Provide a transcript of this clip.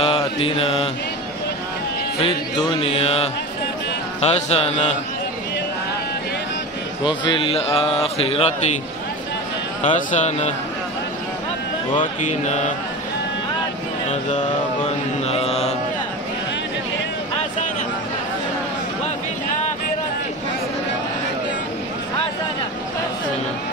آتنا في الدنيا حسنة وفي الآخرة حسنة وقنا عذاب النار. حسنة وفي الآخرة حسنة.